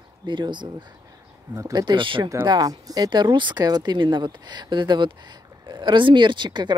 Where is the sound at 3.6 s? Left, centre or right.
Right.